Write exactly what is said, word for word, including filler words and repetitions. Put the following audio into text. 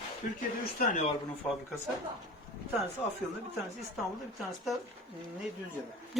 Türkiye'de üç tane var bunun fabrikası. Bir tanesi Afyon'da, bir tanesi İstanbul'da, bir tanesi de ne Düzce'de.